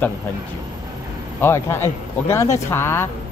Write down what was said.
等很久。然后来看，哎，我刚刚在查。